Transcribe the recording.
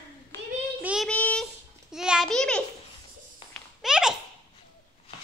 Bibi. Là Bibi. Bibi.